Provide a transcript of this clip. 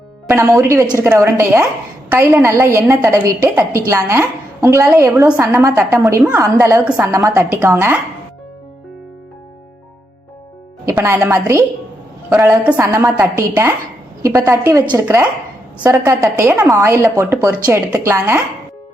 இப்போ நம்ம உருட்டி வச்சிருக்கிற உருண்டையை கையில் நல்லா எண்ணெய் தடவிட்டு தட்டிக்கலாங்க. உங்களால் எவ்வளோ சன்னமாக தட்ட முடியுமோ அந்த அளவுக்கு சன்னமாக தட்டிக்கோங்க. இப்போ நான் இந்த மாதிரி ஓரளவுக்கு சன்னமாக தட்டிட்டேன். இப்போ தட்டி வச்சிருக்கிற சுரக்காய் தட்டையை நம்ம ஆயிலில் போட்டு பொரிச்சு எடுத்துக்கலாங்க.